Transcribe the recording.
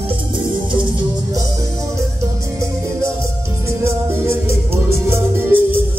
Soñar con esta vida sin alguien importante.